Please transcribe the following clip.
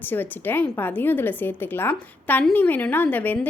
வச்சுட்டேன். இப்போ அதையும் இதில் சேர்த்துக்கலாம். தண்ணி வேணும்னா அந்த வெந்தயம்.